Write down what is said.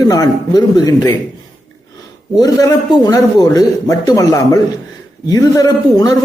நான் விரும்புகின்றேன். ஒரு தரப்பு உணர்வோடு மட்டுமல்லாமல் இருதரப்பு உணர்வு.